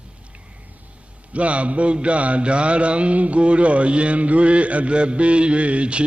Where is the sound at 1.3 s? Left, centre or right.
Right.